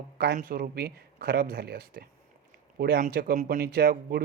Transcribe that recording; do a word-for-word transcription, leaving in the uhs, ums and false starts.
कायमस्वरूपी खराब झाले असते. पुढे आमच्या कंपनीच्या गुड.